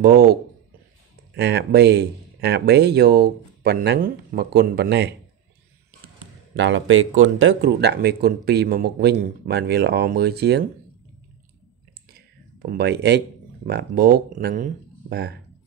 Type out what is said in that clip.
បូក AB AB យកប៉ុណ្ណឹងមកគុណប៉ុណ្ណេះដល់ពេលគុណទៅគ្រូដាក់មេគុណ2មកមុខវិញបានវាល្អមើលជាង 8x បាទបូកនឹងបាទ។